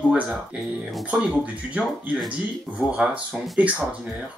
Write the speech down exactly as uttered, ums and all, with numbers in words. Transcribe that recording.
au hasard. Et au premier groupe d'étudiants, il a dit « Vos rats sont extraordinaires,